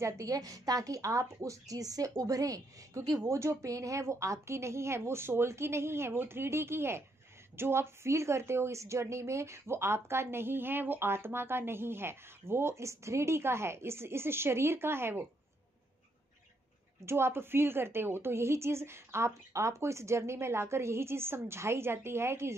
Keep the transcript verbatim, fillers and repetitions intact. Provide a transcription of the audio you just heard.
जाती है ताकि आप उस चीज़ से उभरें, क्योंकि वो जो पेन है वो आपकी नहीं है, वो सोल की नहीं है, वो थ्री डी की है। जो आप फील करते हो इस जर्नी में वो आपका नहीं है, वो आत्मा का नहीं है, वो इस थ्री डी का है, इस इस शरीर का है वो जो आप फील करते हो। तो यही चीज़ आप आपको इस जर्नी में लाकर यही चीज़ समझाई जाती है कि।